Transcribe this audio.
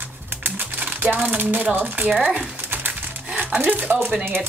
Down the middle here. I'm just opening it.